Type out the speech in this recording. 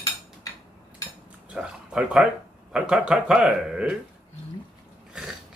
자, 콸콸 콸콸콸콸.